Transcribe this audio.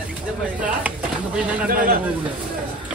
அந்த பையன் வேண்டாம் போகக்கூடாது.